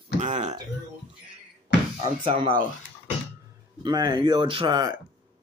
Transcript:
Man, I'm talking about, man, you ever try?